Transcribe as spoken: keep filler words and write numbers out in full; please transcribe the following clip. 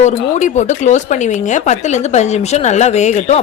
ஒரு மூடி போட்டு க்ளோஸ் பண்ணி வைங்க. பத்துலேருந்து பதினஞ்சு நிமிஷம் நல்லா வேகட்டும்.